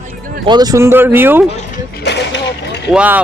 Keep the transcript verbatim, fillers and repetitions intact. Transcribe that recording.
কত সুন্দর view, wow.